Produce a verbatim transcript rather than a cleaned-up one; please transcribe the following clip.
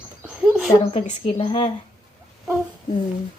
Tarong kag eskwela ha. Mm.